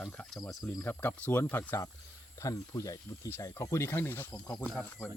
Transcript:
สังขะจังหวัดสุรินทร์ครับกับสวนผักสาบท่านผู้ใหญ่วุฒิชัยขอบคุณอีกครั้งหนึ่งครับผมขอบคุณครับสวัสดี